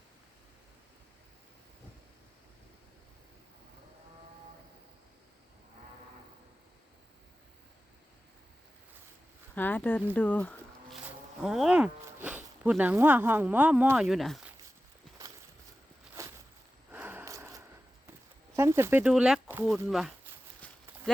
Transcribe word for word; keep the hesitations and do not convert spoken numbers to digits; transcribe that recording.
หาเดินดู โอ้ พูดนะง้อห้องม้อม้ออยู่นะ ฉันจะไปดูแลคคูนว่ะ